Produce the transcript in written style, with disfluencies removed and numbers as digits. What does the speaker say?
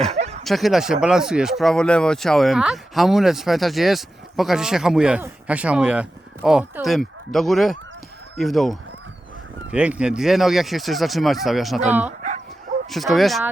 Przechyla się, balansujesz prawo, lewo ciałem. Tak? Hamulec, pamiętasz, gdzie jest? Pokaż, gdzie się hamuje. Jak się hamuje. O, Tu. tym, do góry i w dół. Pięknie. Dwie nogi, jak się chcesz zatrzymać, stawiasz na tym. No. Wszystko wiesz? Dobra.